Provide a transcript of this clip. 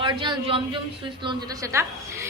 Original জমজম Swiss loan যেটা সেটা।